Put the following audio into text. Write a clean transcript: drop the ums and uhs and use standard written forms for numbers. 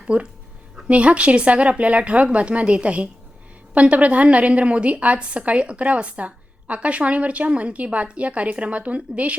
नागपूर. नेहा क्षीरसागर आपल्याला ठळक बातम्या देत आहे. पंतप्रधान नरेंद्र मोदी आज सकाळी 11 वाजता आकाशवाणीवरच्या मन की बात या कार्यक्रमातून देश.